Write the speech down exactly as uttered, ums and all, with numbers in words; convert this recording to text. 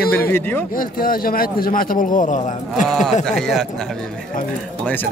بالفيديو؟ قلت يا جماعتنا جماعة أبو الغور هذا. آه تحياتنا حبيبي. حبيبي. الله يسعدك.